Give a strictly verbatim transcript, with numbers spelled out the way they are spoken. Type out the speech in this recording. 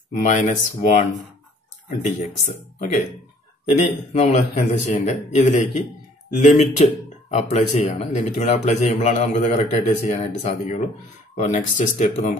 minus one d x. Okay, ഇനി നമ്മൾ എന്താ ചെയ്യേണ്ടത്? ഇതിലേക്ക് ലിമിറ്റ് അപ്ലൈ ചെയ്യാണ്. ലിമിറ്റ് കൂടെ അപ്ലൈ ചെയ്യുമ്പോഴാണ് നമുക്കിത് കറക്റ്റായിട്ട് ചെയ്യാനായിട്ട് സാധിക്കുകയുള്ളൂ. അപ്പോൾ നെക്സ്റ്റ് സ്റ്റെപ്പ് നമുക്ക്.